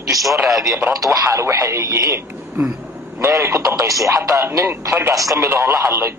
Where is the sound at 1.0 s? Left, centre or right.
Right.